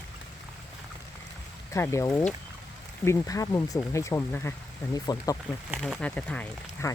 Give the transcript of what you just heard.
ค่ะเดี๋ยว บินภาพมุมสูงให้ชมนะคะตอนนี้ฝนตกนะน่าจะถ่าย